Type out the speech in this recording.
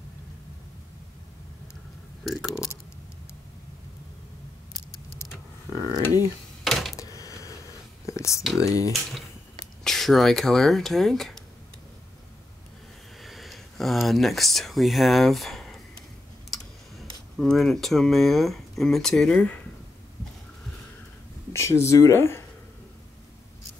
Pretty cool. Alrighty. That's the tricolor tank. Next we have Ranitomeya Imitator Chazuta.